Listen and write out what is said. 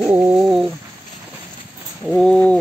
Oh.